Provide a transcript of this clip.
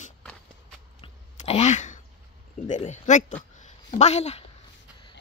Allá. Dele, recto. Bájela.